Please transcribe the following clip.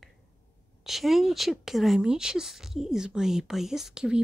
Чайничек керамический из моей поездки в